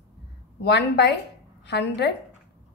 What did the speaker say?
1 by 100.